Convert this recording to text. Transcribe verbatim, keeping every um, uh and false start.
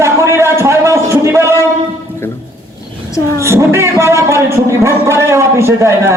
চাকরিরা ছয় মাস ছুটি পেল। ছুটি পাওয়ার পরে ছুটি ভোগ করে, অফিসে যায় না।